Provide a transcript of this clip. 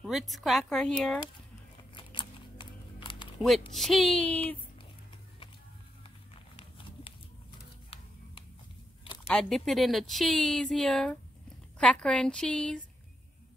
Ritz cracker here with cheese. I dip it in the cheese here. Cracker and cheese.